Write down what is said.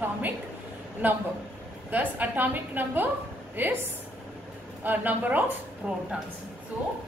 Atomic number. Thus, atomic number is a number of protons. So,